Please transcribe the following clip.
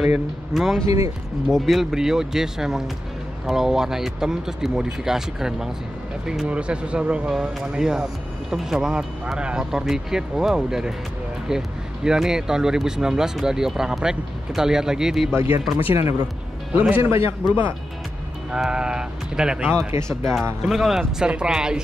Memang sih ini mobil Brio Jazz memang kalau warna hitam terus dimodifikasi keren banget sih. Tapi ngurusnya susah bro kalau warna hitam. Hitam susah banget. Parah. Kotor dikit, wah udah deh. Iya. Oke, gila nih tahun 2019 udah dioprak-aprek. Kita lihat lagi di bagian permesinan ya bro. Lu mesin banyak berubah nggak? Kita lihat aja. Oke, sedang. Cuman kalau surprise.